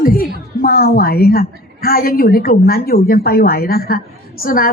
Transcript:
ที่มาไหวค่ะถ้ายังอยู่ในกลุ่มนั้นอยู่ยังไปไหวนะคะสุนา